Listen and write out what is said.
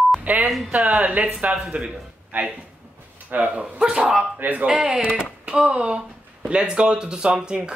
And let's start with the video. Oh. Let's go. Hey, oh. Let's go to do something.